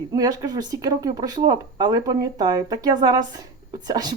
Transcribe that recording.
Ну, я ж кажу, стільки років пройшло, але пам'ятаю. Так я зараз оця ж.